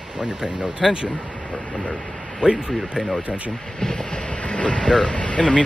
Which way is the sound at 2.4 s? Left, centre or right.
Right.